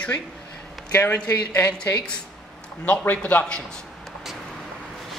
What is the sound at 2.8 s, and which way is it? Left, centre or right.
Speech, left.